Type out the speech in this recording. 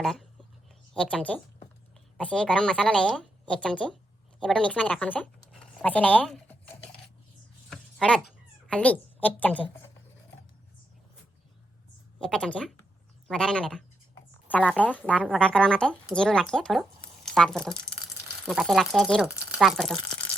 Powder 1 ચમચી. પછી ગરમ મસાલો લઈએ 1 ચમચી. એ બધું મિક્સમાં જ રાખવાનું છે. પછી લઈએ હળદ, હલ્દી 1 ચમચી, એક જ ચમચી, હા, વધારે ના લેતા. ચાલો, આપણે દાળ વઘાર કરવા માટે જીરું નાખીએ થોડું સ્વાદ પૂરતું, ને પછી નાખીએ જીરું સ્વાદ પૂરતું.